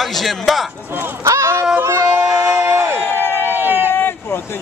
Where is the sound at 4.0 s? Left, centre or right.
Left.